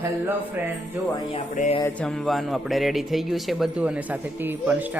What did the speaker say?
Hello friend, જો અહીંયા આપણે જમવાનું આપણે રેડી થઈ ગયું છે બધું અને સાથે ટીવી પણ.